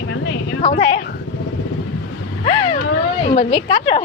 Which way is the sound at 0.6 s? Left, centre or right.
Left.